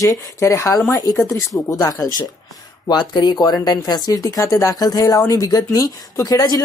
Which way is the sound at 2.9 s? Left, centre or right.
Left.